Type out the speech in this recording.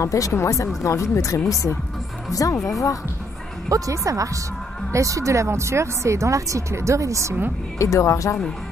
N'empêche que moi, ça me donne envie de me trémousser. Viens, on va voir. Ok, ça marche. La suite de l'aventure, c'est dans l'article d'Aurélie Simon et d'Aurore Jarno.